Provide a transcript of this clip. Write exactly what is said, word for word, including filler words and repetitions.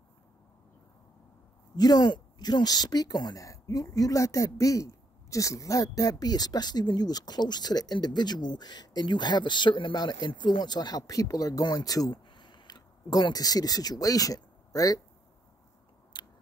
You don't, you don't speak on that. You, you let that be. Just let that be, especially when you was close to the individual and you have a certain amount of influence on how people are going to, going to see the situation, right?